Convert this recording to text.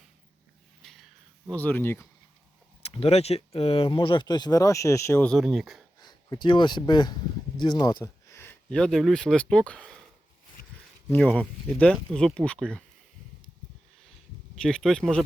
Озорнік. До речі, може, хтось вирощує ще озорнік. Хотілося б дізнатися. Я дивлюсь, листок в нього йде з опушкою. Чи хтось може.